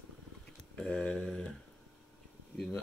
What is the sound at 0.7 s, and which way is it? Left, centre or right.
Speech, centre.